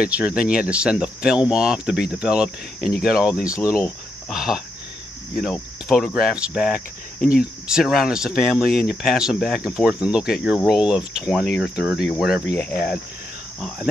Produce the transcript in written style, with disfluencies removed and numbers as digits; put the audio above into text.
Picture. Then you had to send the film off to be developed, and you got all these little, photographs back, and you sit around as a family and you pass them back and forth and look at your roll of 20 or 30 or whatever you had. And